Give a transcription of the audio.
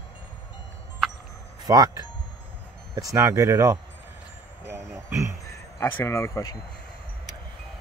Fuck. That's not good at all. Yeah, I know. Asking another question.